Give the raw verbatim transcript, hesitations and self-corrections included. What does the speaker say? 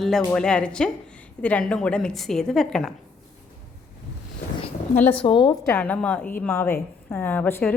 നല്ലപോലെ അരച്ച് ഇത് രണ്ടും കൂടെ മിക്സ് ചെയ്ത് വെക്കണം. നല്ല സോഫ്റ്റാണ് ഈ മാവേ, പക്ഷേ ഒരു.